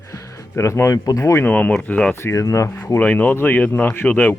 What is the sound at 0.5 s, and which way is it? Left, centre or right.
Speech, left.